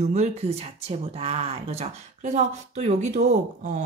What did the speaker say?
유물 그 자체보다 이거죠. 그래서 또 여기도.